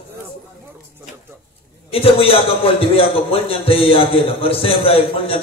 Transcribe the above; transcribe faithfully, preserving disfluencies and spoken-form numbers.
Ite mu yaaka moldi mi yaaka mol ñanta ye yaake la bari Cheikh Ibrahim mol ñanta.